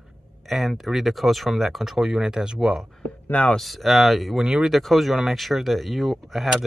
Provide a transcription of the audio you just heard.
and read the codes from that control unit as well. Now, when you read the codes, you want to make sure that you have the